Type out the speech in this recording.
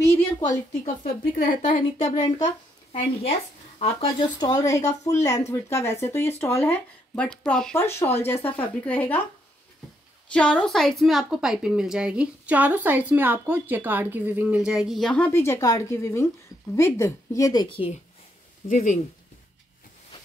Superior quality का fabric रहता है नित्या ब्रांड का। एंड यस, आपका जो स्टॉल रहेगा full length width का, वैसे तो ये स्टॉल है but proper shawl जैसा फैब्रिक रहेगा। चारों साइड्स में आपको पाइपिंग मिल जाएगी, चारों साइड्स में आपको जैकार्ड की विविंग मिल जाएगी। यहाँ भी जैकार्ड की विविंग विद, ये देखिए विविंग।